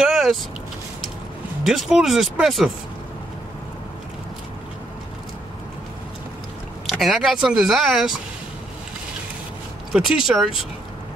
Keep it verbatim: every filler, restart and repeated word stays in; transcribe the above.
Because this food is expensive. And I got some designs for t-shirts.